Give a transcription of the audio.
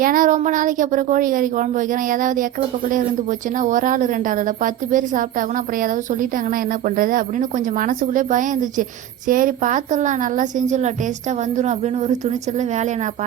ஏன்னா ரொம்ப நாளைக்கு அப்புறம் கோழிக்கறி குழம்பு வைக்கிறோம், ஏதாவது எக்கல பக்கலே இருந்து போச்சுன்னா ஒரு ஆள் ரெண்டு ஆள் இல்லை 10 பேர் சாப்பிட்டாங்கன்னா அப்புறம் ஏதாவது சொல்லிட்டாங்கன்னா என்ன பண்ணுறது அப்படின்னு கொஞ்சம் மனசுக்குள்ளே பயம் இருந்துச்சு. சரி பார்த்துடலாம், நல்லா செஞ்சிடலாம், டேஸ்ட்டாக வந்துடும் அப்படின்னு ஒரு துணிச்சலில் வேலையை நான்.